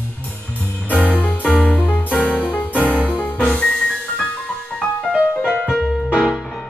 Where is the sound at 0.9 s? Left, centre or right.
Left.